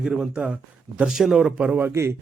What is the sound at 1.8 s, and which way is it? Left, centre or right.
Speech, right.